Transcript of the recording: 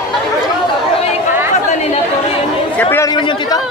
Kaya pila reunion, tita?